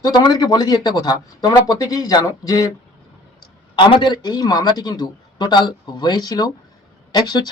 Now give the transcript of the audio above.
তো তোমাদেরকে বলে দিই একটা কথা, তোমরা প্রত্যেকেই জানো যে আমাদের এই মামলাটি কিন্তু টোটাল হয়েছিল 100।